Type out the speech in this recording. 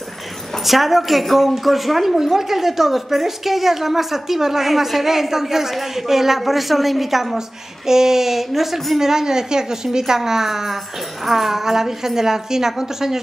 Charo, que con su ánimo, igual que el de todos, pero es que ella es la más activa, es la que más se ve, entonces por eso la invitamos. No es el primer año, decía, que os invitan a la Virgen de la Encina. ¿Cuántos años?